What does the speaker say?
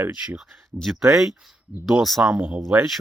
Дітей до самого вечора.